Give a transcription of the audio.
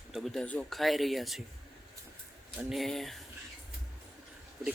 તો બધા જો ખાઈ રહ્યા છે અને.